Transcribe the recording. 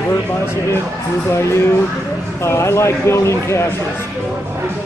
Bert Bosevich, Blue Bayou. I like building castles.